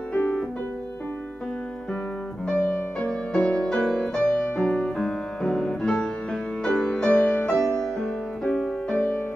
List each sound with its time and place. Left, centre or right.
0.1 s music: left
2.4 s music: left
4.3 s music: left
7.2 s music: left
7.5 s music: centre
8.8 s music: left